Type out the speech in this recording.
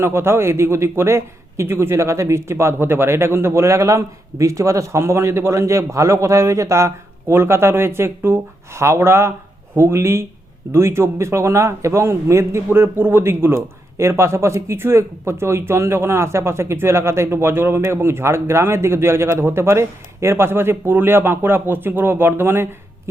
কোথাও এদিক ওদিক করে কিছু কিছু এলাকাতে বৃষ্টিপাত হতে পারে। এটা কিন্তু বলে রাখলাম। বৃষ্টিপাতের সম্ভাবনা যদি বলেন যে ভালো কোথায় রয়েছে, তা কলকাতা রয়েছে একটু, হাওড়া, হুগলি, 2 24 পরগনা এবং মেদিনীপুরের পূর্ব দিকগুলো। এর পাশাপাশি কিছু ওই চন্দ্রকোনার আশেপাশে কিছু এলাকাতে একটু বজ্রমেঘ এবং ঝাড়গ্রামের দিকে দু এক জায়গাতে হতে পারে। এর পাশাপাশি পুরুলিয়া, বাঁকুড়া, পশ্চিম পূর্ব বর্ধমানে।